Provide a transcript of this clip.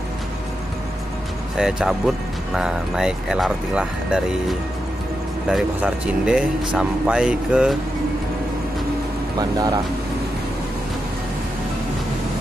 Saya cabut, nah naik LRT lah dari Pasar Cinde sampai ke bandara.